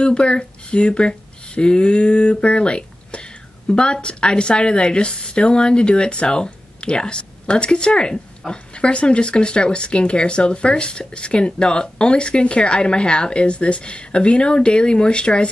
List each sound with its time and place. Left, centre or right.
0.0 s speech: left